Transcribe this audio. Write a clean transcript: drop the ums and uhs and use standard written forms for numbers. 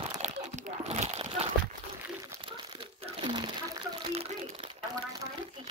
You can't do that. No, I totally agree. And when I find a teacher.